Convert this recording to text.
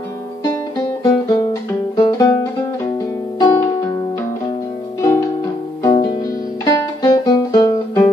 (no speech)